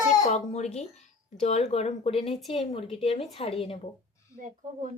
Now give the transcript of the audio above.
Cock মুরগি জল গরম করে নিচ্ছি, এই মুরগিটি আমি ছাড়িয়ে নেব। দেখো।